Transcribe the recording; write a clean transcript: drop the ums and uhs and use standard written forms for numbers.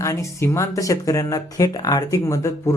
आणि सीमांत शेतकऱ्यांना थेट आर्थिक मदत.